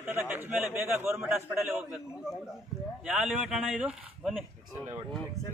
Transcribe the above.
ಕಚ್ಚ ಮೇಲೆ ಬೇಗ government hospital ಹೋಗ್ಬೇಕು. ಯಾವ ಲಿಮಿಟ್ ಅಣ್ಣ ಇದು? ಬನ್ನಿ.